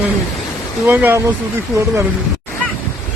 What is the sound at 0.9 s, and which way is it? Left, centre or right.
Speech, right.